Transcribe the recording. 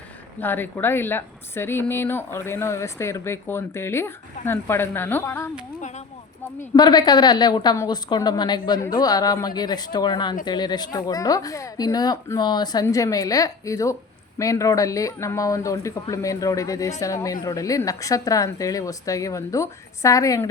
Lorry ಕೂಡ ಇಲ್ಲ. ಸರಿ, ಇನ್ನೇನು ಅವ್ರದ್ದೇನೋ ವ್ಯವಸ್ಥೆ ಇರಬೇಕು ಅಂತೇಳಿ ನನ್ನ ಪಾಡಿಗೆ ನಾನು ಬರಬೇಕಾದ್ರೆ ಅಲ್ಲೇ ಊಟ ಮುಗಿಸ್ಕೊಂಡು ಮನೆಗೆ ಬಂದು ಆರಾಮಾಗಿ ರೆಸ್ಟ್ ತೊಗೊಳ್ಳೋಣ ಅಂತೇಳಿ ರೆಸ್ಟ್ ತೊಗೊಂಡು, ಇನ್ನು ಸಂಜೆ ಮೇಲೆ ಇದು ಮೇನ್ ರೋಡಲ್ಲಿ, ನಮ್ಮ ಒಂದು ಒಂಟಿಕೊಪ್ಪಲು ಮೇನ್ ರೋಡ್ ಇದೆ, ದೇವಸ್ಥಾನದ ಮೇನ್ ರೋಡಲ್ಲಿ ನಕ್ಷತ್ರ ಅಂತೇಳಿ ಹೊಸದಾಗಿ ಒಂದು ಸ್ಯಾರಿ ಅಂಗಡಿ.